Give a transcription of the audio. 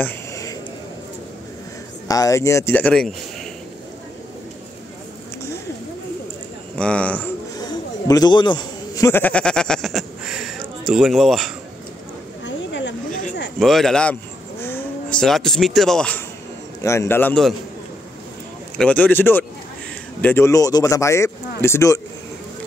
Airnya tidak kering. Ha. Boleh turun tu. Turun ke bawah. Air dalam tu Ustaz? Boleh dalam. 100 meter bawah. Kan, dalam tu. Lepas tu dia sedut. Dia jolok tu batang paip, dia sedut.